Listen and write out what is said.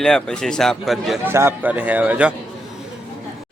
લે પછી સાફ કરજે, સાફ કરે છે હવે જો.